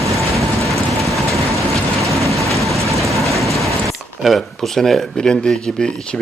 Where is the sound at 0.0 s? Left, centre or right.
Right.